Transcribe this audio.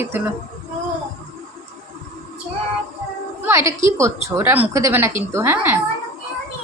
তোলো। মা, এটা কি করছো? ওটা মুখে দেবে না কিন্তু, হ্যাঁ।